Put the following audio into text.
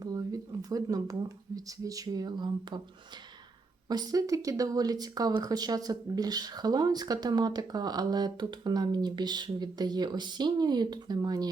Було видно, бо відсвічує лампа. Ось це такі доволі цікавий, хоча це більш хеллоуінська тематика, але тут вона мені більш віддає осінньою, тут немає.